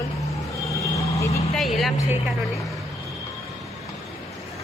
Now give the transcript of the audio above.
এদিকটাই এলাম সেই কারণে।